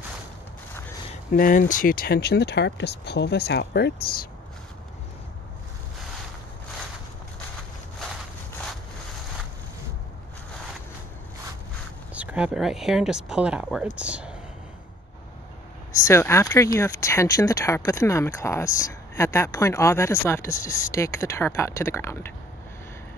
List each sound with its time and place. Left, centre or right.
1.3 s speech: left
12.1 s speech: centre
16.0 s speech: centre